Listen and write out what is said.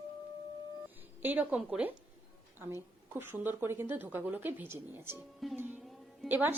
এই রকম করে আমি খুব সুন্দর করে কিন্তু ধোকাগুলোকে ভেজে নিয়েছি। এবার